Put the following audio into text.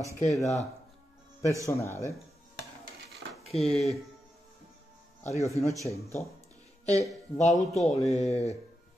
Scheda personale che arriva fino a 100 e valuto le